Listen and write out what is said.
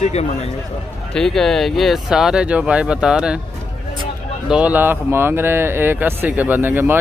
के मांगेंगे सर। ठीक है, ये सारे जो भाई बता रहे हैं 2 लाख मांग रहे हैं, 1.80 के बनेंगे।